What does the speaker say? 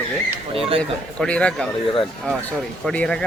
கொடி இறக்கம். சாரி, கொடி இறக்கம்.